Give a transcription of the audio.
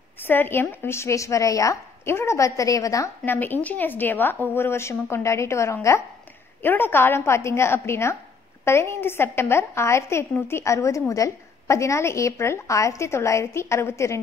Sir M Visvesvaraya. இவரோட பர்த்டேவை தான் நம்ம இன்ஜினியர்ஸ் டேவா ஒவ்வொரு வருஷமும் கொண்டாடிட்டு வரோங்க. இவரோட காலம் பார்த்தீங்க அப்படின்னா 15 செப்டம்பர் 1860 முதல் 14 ஏப்ரல் 1962.